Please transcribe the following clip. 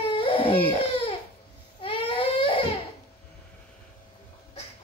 Yeah.